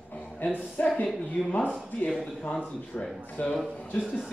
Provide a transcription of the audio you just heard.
And second, you must be able to concentrate. So just to see.